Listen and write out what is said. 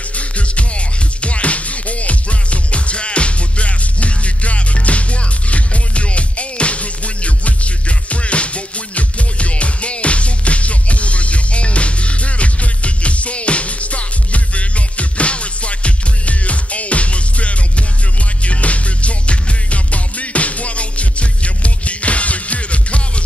His car, his wife, or his razzmatazz. But that's weak, you gotta do work on your own. 'Cause when you're rich, you got friends, but when you're poor, you're alone. So get your own on your own. It'll strengthen your soul. Stop living off your parents like you're 3 years old. Instead of walking like you're limping, talking yang about me, why don't you take your monkey ass and get a college?